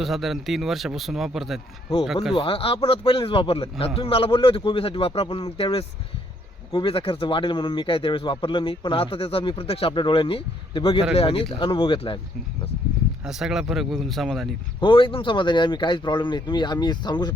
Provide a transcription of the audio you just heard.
साधारण 3 वर्षापासून वापरतायत. हो. प्रकाश. बंधू, आपण आता पहिल्यांदाच वापरलं. तुम्ही मला बोलले होते कोबीसाठी वापरा, पण मग त्यावेळेस कोबीचा खर्च वाढेल म्हणून मी काय त्यावेळेस वापरलं नाही. पण आता त्याचा मी प्रत्यक्ष आपल्या डोळ्यांनी ते बघितलंय आणि बघितला. अनुभव घेतलाय आम्ही. हा सगळा फरक बघून समाधानी? हो, एकदम समाधानी आहे आम्ही, काहीच प्रॉब्लेम नाही. तुम्ही आम्ही सांगू शकतो.